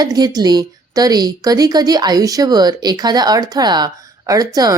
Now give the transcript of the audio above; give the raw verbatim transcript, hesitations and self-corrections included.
घेतली तरी कधी कधी आयुष्यभर एखादा अडथळा, अडचण.